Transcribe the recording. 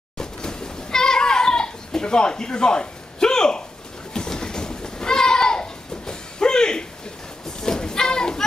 Keep your guard, keep your guard. 2, 3.